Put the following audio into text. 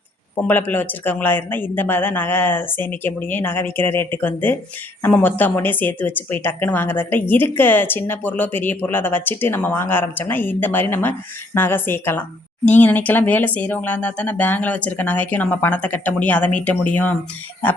பொம்பளை பிள்ளை வச்சுருக்கவங்களா இருந்தால் இந்த மாதிரி தான் நகை சேமிக்க முடியும். நகை விற்கிற ரேட்டுக்கு வந்து நம்ம மொத்த அமௌண்ட்டையும் சேர்த்து வச்சு போய் டக்குன்னு வாங்குறத விட இருக்க சின்ன பொருளோ பெரிய பொருளோ அதை வச்சுட்டு நம்ம வாங்க ஆரம்பித்தோம்னா இந்த மாதிரி நம்ம நகை சேர்க்கலாம். நீங்கள் நினைக்கலாம், வேலை செய்கிறவங்களா இருந்தால் தானே பேங்கில் வச்சுருக்க நகைக்கும் நம்ம பணத்தை கட்ட முடியும், அதை மீட்ட முடியும்.